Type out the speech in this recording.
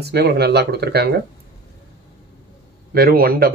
உங்களுக்கு நல்லா கொடுத்துருக்காங்க. வெறும் 1.